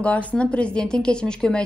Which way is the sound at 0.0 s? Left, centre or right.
Left.